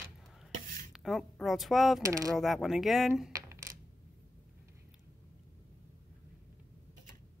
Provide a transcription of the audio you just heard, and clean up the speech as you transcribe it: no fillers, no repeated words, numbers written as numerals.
Oh, roll 12. I'm going to roll that one again.